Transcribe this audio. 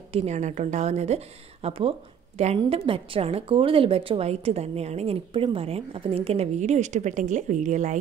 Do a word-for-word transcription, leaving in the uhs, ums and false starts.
തന്നെയാണ് കേട്ടോ ഉണ്ടാകുന്നത്. അപ്പോൾ രണ്ടും ബെറ്ററാണ്, കൂടുതൽ ബെറ്റർ വൈറ്റ് തന്നെയാണ്, ഞാൻ ഇപ്പോഴും പറയാം. അപ്പോൾ നിങ്ങൾക്ക് എന്റെ വീഡിയോ ഇഷ്ടപ്പെട്ടെങ്കിൽ വീഡിയോ ലൈക്ക്.